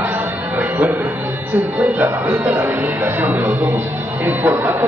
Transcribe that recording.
Recuerden, se encuentra a la venta la recopilación del autobús en formato.